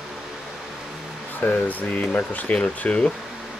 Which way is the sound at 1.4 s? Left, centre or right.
Left.